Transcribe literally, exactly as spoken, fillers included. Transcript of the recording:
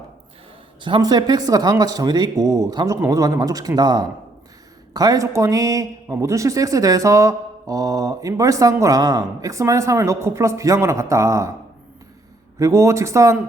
함수 에프엑스가 다음과 같이 정의되어 있고 다음 조건 모두 완전 만족시킨다. 가의 조건이 어, 모든 실수 x에 대해서 어, inverse 한 거랑 엑스 마이너스 삼을 넣고 플러스 b 한 거랑 같다. 그리고 직선.